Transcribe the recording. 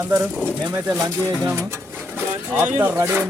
అందరూ మేమైతే లంచ్ చేసాము. After ready.